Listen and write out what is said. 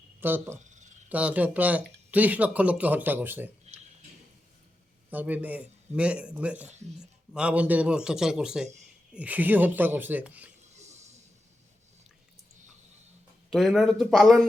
তারা তো প্রায় 30 লক্ষ লোককে হত্যা করছে। তারপরে মেয়ে মা বোনদের উপর অত্যাচার করছে, শিশু হত্যা করছে। তো এনারা তো পালান।